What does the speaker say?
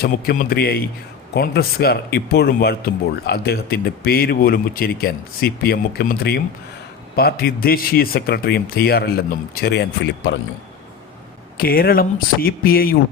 മുഖ്യമന്ത്രിയായി കോൺഗ്രസുകാർ ഇപ്പോഴും വാഴ്ത്തുമ്പോൾ അദ്ദേഹത്തിന്റെ പേര് പോലും ഉച്ചരിക്കാൻ CPM മുഖ്യമന്ത്രിയും പാർട്ടി ദേശീയ സെക്രട്ടറിയും തയ്യാറല്ലെന്നും ചെറിയാൻ ഫിലിപ്പ് പറഞ്ഞു. കേരളം CPI.